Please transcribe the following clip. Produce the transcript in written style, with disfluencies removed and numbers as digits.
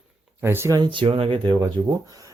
아니, 시간이 지연하게 되어가지고.